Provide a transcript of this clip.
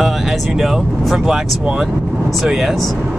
As you know, from Black Swan. So yes.